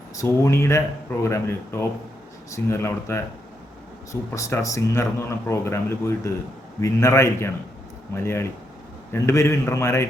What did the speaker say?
സോണിയുടെ പ്രോഗ്രാമിൽ ടോപ്പ് സിംഗറിൽ അവിടുത്തെ super star singer എന്ന് പറഞ്ഞ പ്രോഗ്രാമിൽ പോയിട്ട് വിന്നറായിരിക്കുകയാണ് മലയാളി. രണ്ടുപേര് വിന്നർമാരായി.